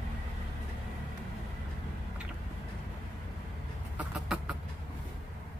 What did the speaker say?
(no speech)